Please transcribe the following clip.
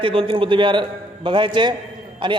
ते 2-3 बुद्धविहार बघायचे आणि.